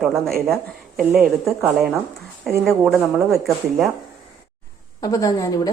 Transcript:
ഇല എല്ലാം എടുത്ത് കളയണം. ഇതിന്റെ കൂടെ നമ്മൾ വെക്കത്തില്ല. അപ്പോൾ ഇതാ ഞാനിവിടെ